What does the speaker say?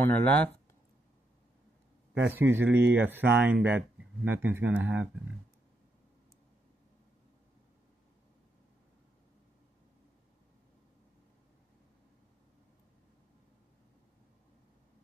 Corner left. That's usually a sign that nothing's gonna happen.